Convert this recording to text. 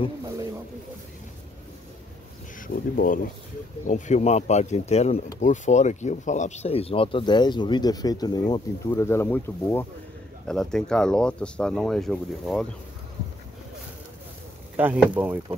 Show de bola, hein? Vamos filmar a parte interna. Por fora aqui eu vou falar pra vocês. Nota 10, não vi defeito nenhum. A pintura dela é muito boa. Ela tem carlotas, tá? Não é jogo de roda. Carrinho bom aí pra